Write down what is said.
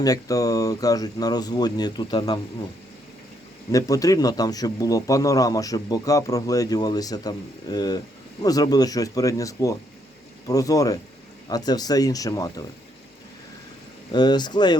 Як то кажуть, на розводні тут нам, ну, не потрібно там, щоб було панорама, щоб бока прогледювалися. Там. Ми зробили щось переднє скло прозоре, а це все інше матове. Склеїли.